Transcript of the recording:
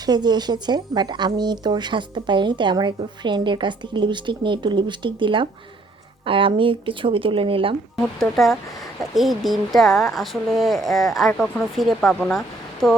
সেজে এসেছে, বাট আমি তো সাজতে পারিনি, তাই আমার এক ফ্রেন্ডের কাছ থেকে লিপস্টিক নিয়ে একটু লিপস্টিক দিলাম, আর আমিও একটু ছবি তুলে নিলাম। মুহূর্তটা, এই দিনটা আসলে আর কখনো ফিরে পাবো না। তো।